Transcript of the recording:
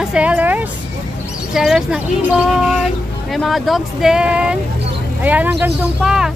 Sellers. Sellers ng ibon. May mga dogs din. Ayan, hanggang doon pa.